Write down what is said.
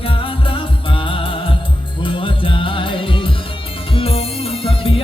งานรับฝากหัวใจ ลงทะเบียน